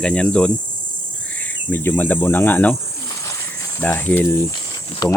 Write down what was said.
Ganyan doon. Medyo madabo na nga, no? Dahil ito nga.